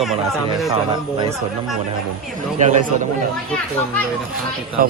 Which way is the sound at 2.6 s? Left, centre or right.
Right.